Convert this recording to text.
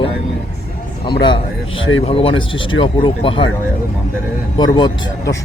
আমরা সেই ভগবানের সৃষ্টির অপরূপ পাহাড় পর্বত দর্শন।